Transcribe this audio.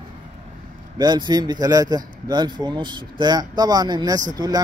ب2000، ب3، ب1500 بتاع. طبعا الناس هتقول لي.